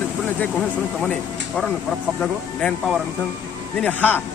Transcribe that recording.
Je constitution tongmani oro no borok khobjago, land power wngthung, nini ha.